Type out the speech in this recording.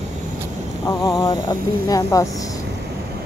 और अभी मैं बस।